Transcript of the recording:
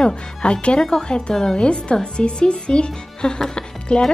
Hay que recoger todo esto. Sí, sí, sí. Claro.